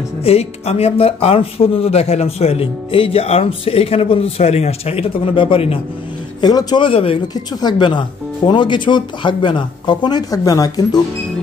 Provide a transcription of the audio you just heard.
এই আমি আপনার আর্মস পর্যন্ত দেখাইলাম সোয়েলিং, এই যে আর্মস এইখানে পর্যন্ত সোয়েলিং আসছে, এটা তো কোনো ব্যাপারই না। এগুলো চলে যাবে, এগুলো কিচ্ছু থাকবে না, কোনো কিছু থাকবে না, কখনোই থাকবে না। কিন্তু।